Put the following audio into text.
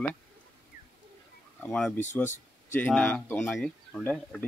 ᱵᱚᱞᱮ ᱢᱟᱱᱮ ᱵᱤᱥᱣᱟᱥ ᱪᱮᱫ ᱦᱮᱱᱟᱜᱼᱟ, ᱛᱚ ᱚᱱᱟᱜᱮ ᱱᱚᱰᱮ ᱟᱹᱰᱤ।